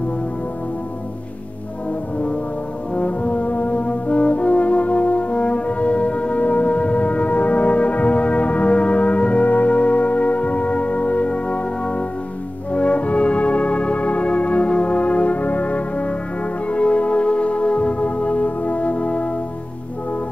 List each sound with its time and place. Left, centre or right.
3.0 s brass instrument: left
12.7 s music: left